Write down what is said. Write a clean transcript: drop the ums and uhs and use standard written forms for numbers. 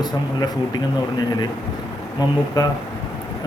ദിവസം ഉള്ള ഷൂട്ടിംഗ് എന്ന് പറഞ്ഞു കഴിഞ്ഞാൽ മമ്മൂക്ക.